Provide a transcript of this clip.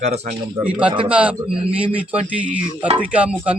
సంఘం ఈ పత్రిక మేము ఇటువంటి ఈ పత్రికా ముఖంగా.